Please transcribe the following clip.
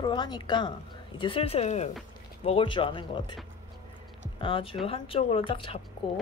하니까 이제 슬슬 먹을 줄 아는 것 같아요. 아주 한쪽으로 딱 잡고.